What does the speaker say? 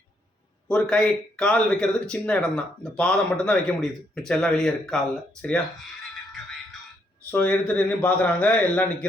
ஒரு கை கால் வைக்கிறதுக்கு சின்ன இடம் தான், இந்த பாதம் மட்டும்தான் வைக்க முடியுது, மிச்சம் எல்லாம் வெளியே இருக்கு காலில். சரியா? ஸோ எடுத்துகிட்டு நின்று பார்க்குறாங்க, எல்லாம் நிற்கிறாங்க.